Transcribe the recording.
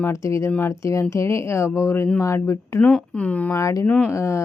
ಮಾಡ್ತೀವಿ, ಇದನ್ನು ಮಾಡ್ತೀವಿ ಅಂಥೇಳಿ ಒಬ್ಬೊಬ್ರು ಇದು ಮಾಡಿಬಿಟ್ರು ಮಾಡಿಯೂ.